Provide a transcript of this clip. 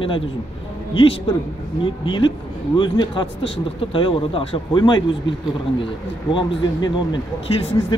Мен айтып жүрмін, ешбір билік өзіне қатысты шындықты таяу арада аша қоймайды өзі билікте отырған кезде. Оған біз енді, мен онымен келісіңіздер.